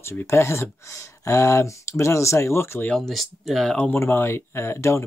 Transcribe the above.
to repair them. But as I say, luckily on this on one of my donor